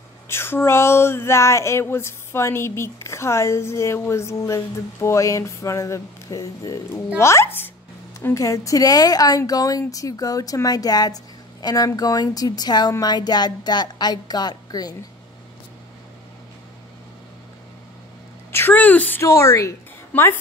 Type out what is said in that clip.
Troll that it was funny because it was live the boy in front of the... What? Okay, today I'm going to go to my dad's and I'm going to tell my dad that I got green. True story. My